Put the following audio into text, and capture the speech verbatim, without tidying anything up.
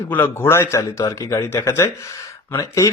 এগুলো ঘোড়ায় চালিত আর কি গাড়ি দেখা যায়। মানে এই।